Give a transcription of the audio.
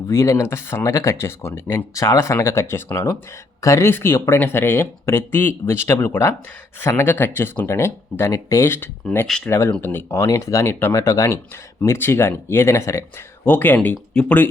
వీలైనంత సన్నగా కట్ చేసుకోండి. నేను చాలా సన్నగా కట్ చేసుకున్నాను. కర్రీస్కి ఎప్పుడైనా సరే ప్రతి వెజిటబుల్ కూడా సన్నగా కట్ చేసుకుంటేనే దాని taste next level ఉంటుంది. ఆనియన్స్ కానీ, టొమాటో కానీ, మిర్చి కానీ ఏదైనా సరే. ఓకే అండి. ఇప్పుడు